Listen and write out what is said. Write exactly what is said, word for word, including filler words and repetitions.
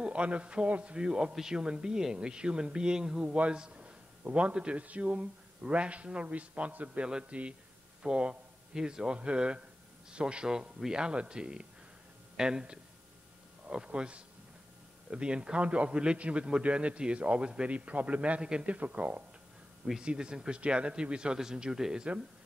On a false view of the human being, a human being who was wanted to assume rational responsibility for his or her social reality. And of course, the encounter of religion with modernity is always very problematic and difficult. We see this in Christianity, we saw this in Judaism.